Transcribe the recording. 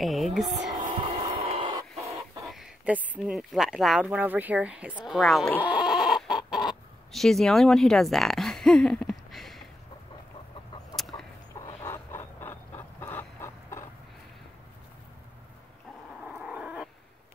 Eggs. This loud one over here is Growly. She's the only one who does that.